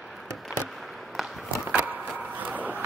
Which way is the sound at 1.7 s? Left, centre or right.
Right.